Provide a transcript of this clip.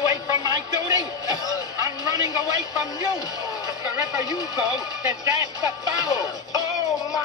Away from my duty? I'm running away from you. Wherever you go, disaster follows. Oh, my.